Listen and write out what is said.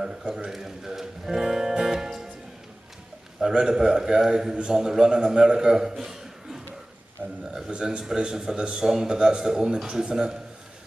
Recovery, and I read about a guy who was on the run in America, and it was inspiration for this song, but that's the only truth in it.